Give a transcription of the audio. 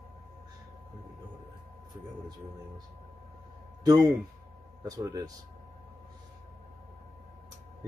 I don't even know what I forgot what his real name was. Doom. That's what it is.